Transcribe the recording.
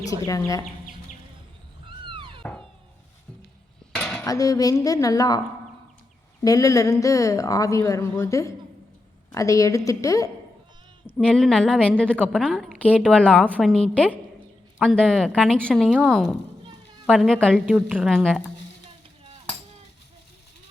வச்சுக்கிறாங்க. அது வெந்து நல்லா நெல்லுலேருந்து ஆவி வரும்போது அதை எடுத்துட்டு நெல் நல்லா வெந்ததுக்கப்புறம் கேட் வால் ஆஃப் பண்ணிவிட்டு அந்த கனெக்ஷனையும் பாருங்கள் கழட்டி விட்டுறாங்க.